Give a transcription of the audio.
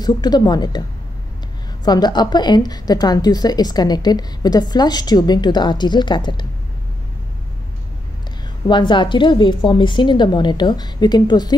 Hooked to the monitor. From the upper end, the transducer is connected with a flush tubing to the arterial catheter. Once the arterial waveform is seen in the monitor, we can proceed.